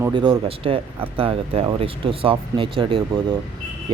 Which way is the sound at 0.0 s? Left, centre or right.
Right.